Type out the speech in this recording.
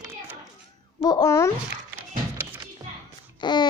Bu 10.